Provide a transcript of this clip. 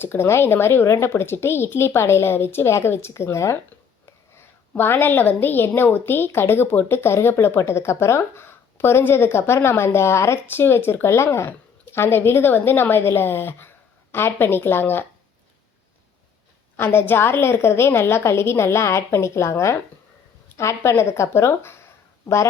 வச்சுக்கணுங்க. இந்த மாதிரி உருண்டை பிடிச்சிட்டு இட்லி பானையில் வச்சு வேக வச்சுக்குங்க. வாணலில் வந்து எண்ணெய் ஊற்றி கடுகு போட்டு கருவேப்பிலை போட்டதுக்கப்புறம் பொரிஞ்சதுக்கப்புறம் நம்ம அந்த அரைச்சி வச்சுருக்கோம்லங்க, அந்த விழுதை வந்து நம்ம இதில் ஆட் பண்ணிக்கலாங்க. அந்த ஜாரில் இருக்கிறதே நல்லா கழுவி நல்லா ஆட் பண்ணிக்கலாங்க. ஆட் பண்ணதுக்கப்புறம் வர